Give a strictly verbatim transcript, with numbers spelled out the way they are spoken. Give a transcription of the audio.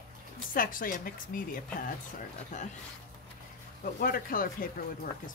This is actually a mixed media pad, sorry about that. But watercolor paper would work as